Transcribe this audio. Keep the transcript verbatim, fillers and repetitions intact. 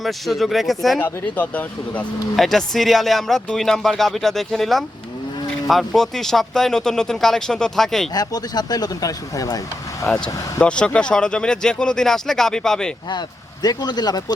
সুযোগ রেখেছেন। গাভীরই দরদামের সুযোগ আছে। এটা সিরিয়ালে আমরা দুই নাম্বার গাবিটা দেখে নিলাম। আর প্রতি সপ্তাহে নতুন নতুন কালেকশন তো থাকেই। হ্যাঁ, প্রতি সপ্তাহে নতুন কালেকশন থাকে ভাই। আচ্ছা, দর্শকরা সরজমিনে যে কোনো দিন আসলে গাবি পাবে। হ্যাঁ, যে কোনো দিন লাভ।